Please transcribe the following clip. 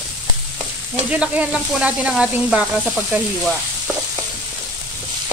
Medyo lakihan lang po natin ang ating baka sa pagkahiwa.